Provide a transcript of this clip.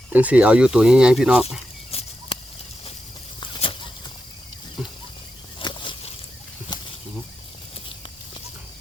จังสี่เอาอยู่ตัวใหญ่ๆพี่น้อง